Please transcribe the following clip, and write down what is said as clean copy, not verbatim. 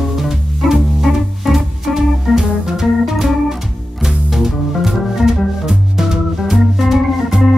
(no speech)